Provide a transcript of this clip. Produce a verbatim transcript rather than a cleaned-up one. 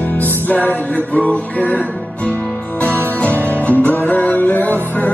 Slightly broken, but I love her.